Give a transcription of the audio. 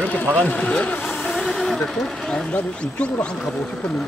이렇게 박았는데? 안 됐어? 아, 나도 이쪽으로 한번 가보고 싶었는데.